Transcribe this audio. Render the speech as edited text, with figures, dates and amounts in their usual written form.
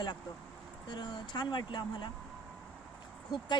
लागतं. तर छान वाटलं आम्हाला खूप काही.